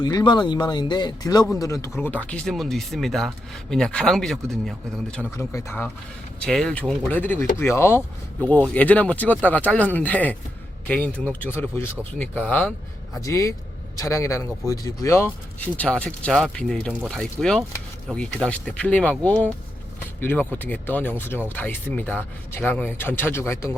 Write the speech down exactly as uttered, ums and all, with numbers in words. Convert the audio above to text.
일만 원, 이만 원인데 딜러분들은 또 그런 것도 아끼시는 분도 있습니다. 왜냐, 가랑비 졌거든요. 그래서 근데 저는 그런 거까지 다 제일 좋은 걸로 해드리고 있고요. 요거 예전에 한번 찍었다가 잘렸는데 개인 등록증 서류 보여줄 수가 없으니까 아직 차량이라는 거 보여드리고요. 신차, 책자, 비닐 이런 거 다 있고요. 여기 그 당시 때 필름하고 유리막 코팅했던 영수증하고 다 있습니다. 제가 그냥 전차주가 했던 거.